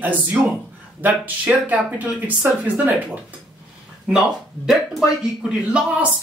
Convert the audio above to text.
Assume that share capital itself is the net worth. Now, debt by equity, last.